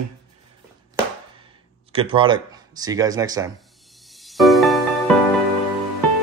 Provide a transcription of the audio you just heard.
It's good product. See you guys next time.